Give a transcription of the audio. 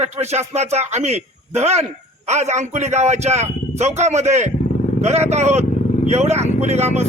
महाराष्ट्र शासनाचा आम्ही दहन आज अंकोली गावाच्या चौकामध्ये करत आहोत. एवढं अंकोली.